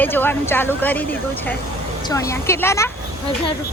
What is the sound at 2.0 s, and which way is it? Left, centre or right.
Speech, centre.